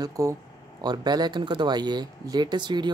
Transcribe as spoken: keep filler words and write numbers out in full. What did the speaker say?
को और bell icon को दबाइए लेटेस्ट वीडियो।